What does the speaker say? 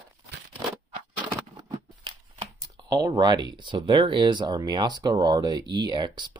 Alrighty, so there is our Meowscarada EX